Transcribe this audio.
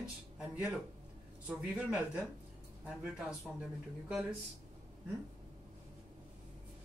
And yellow. So we will melt them and we'll transform them into new colors.